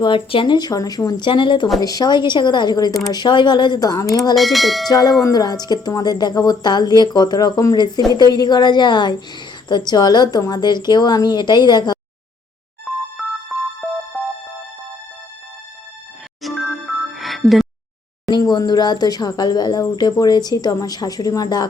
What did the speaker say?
আর channel স্বর্ণসুমন চ্যানেলে তোমাদের সবাইকে স্বাগত। আশা করি তোমরা সবাই ভালো আছো, তো আমিও ভালো আছি। তো চলো বন্ধুরা, আজকে তোমাদের দেখাবো তাল দিয়ে কত রকম রেসিপি তৈরি করা যায়। তো চলো তোমাদেরকেও আমি এটাই দেখাবো। বন্ধুরা, তো সকালবেলা উঠে পড়েছি, তো আমার শাশুড়ি মা ডাক।